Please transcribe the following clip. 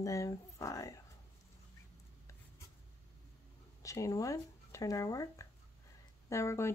Then 5. Chain 1, turn our work. Now we're going